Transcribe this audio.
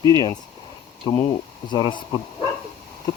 Experience. Тому зараз. Та.